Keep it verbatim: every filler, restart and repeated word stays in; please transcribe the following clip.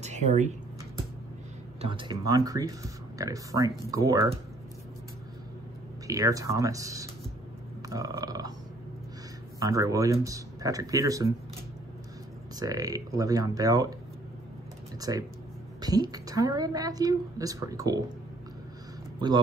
Terry, Donte Moncrief, got a Frank Gore, Pierre Thomas, uh, Andre Williams, Patrick Peterson. It's a Le'Veon Bell. It's a pink Tyrann Mathieu. That's pretty cool. We love